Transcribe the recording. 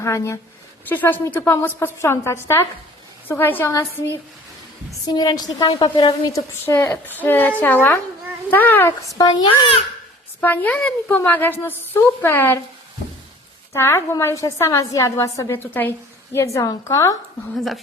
Kochanie. Przyszłaś mi tu pomóc posprzątać, tak? Słuchajcie, ona z tymi ręcznikami papierowymi tu przyleciała. Tak, wspaniale, wspaniale mi pomagasz, no super. Tak, bo Majusia sama zjadła sobie tutaj jedzonko. O, zawsze.